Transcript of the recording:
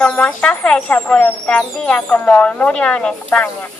Tomó esta fecha por el tal día como hoy murió en España.